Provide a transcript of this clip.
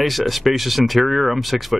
Nice spacious interior. I'm 6 foot.